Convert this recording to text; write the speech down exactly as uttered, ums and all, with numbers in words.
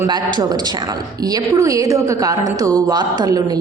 Back to our channel. ఎప్పుడూ ఏదో ఒక కారణంతో వార్తల్లో.